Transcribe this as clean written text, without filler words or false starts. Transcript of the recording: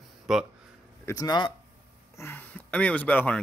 But it's not, I mean, it was about